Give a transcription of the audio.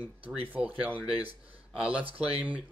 3 full calendar days. Let's claim.